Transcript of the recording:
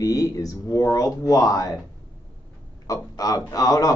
Is worldwide. Oh no.